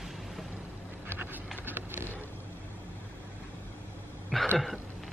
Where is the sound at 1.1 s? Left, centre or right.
Right.